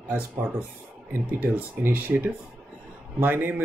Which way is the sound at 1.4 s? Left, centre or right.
Right.